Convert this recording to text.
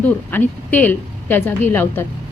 आणि तेल त्या जागी लावतात.